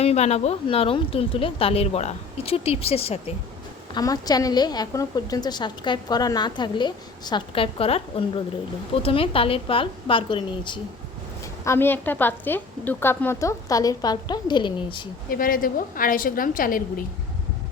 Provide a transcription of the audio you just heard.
আমি বানাবো নরম তুলতুলে তালের বড়া কিছু টিপসের সাথে। আমার চ্যানেলে এখনও পর্যন্ত সাবস্ক্রাইব করা না থাকলে সাবস্ক্রাইব করার অনুরোধ রইল। প্রথমে তালের পাল্প বার করে নিয়েছি। আমি একটা পাত্রে 2 কাপ মতো তালের পাল্পটা ঢেলে নিয়েছি। এবারে দেবো 250 গ্রাম চালের গুঁড়ি।